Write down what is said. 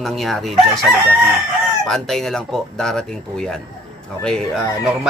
Nangyari dyan sa lugar niyo. Paantay na lang po, darating po yan. Okay, normal.